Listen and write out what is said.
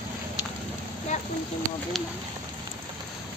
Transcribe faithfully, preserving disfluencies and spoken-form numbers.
Ya, kunci mobil mana?